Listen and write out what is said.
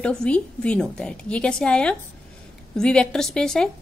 Of V, we know that. ये कैसे आया? V vector space है।